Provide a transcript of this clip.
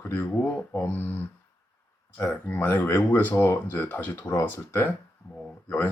그리고 예, 만약에 외국에서 이제 다시 돌아왔을 때 뭐 여행